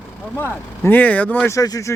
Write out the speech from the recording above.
Нормально. Ні, я думаю, ще чуть-чуть.